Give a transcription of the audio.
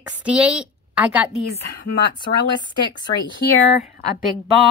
68, I got these mozzarella sticks right here, a big ball.